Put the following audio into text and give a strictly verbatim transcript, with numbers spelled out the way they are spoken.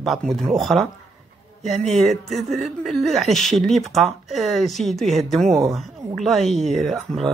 بعض المدن الأخرى، يعني يعني الشيء اللي يبقى يزيدوا يهدموه. والله أمر.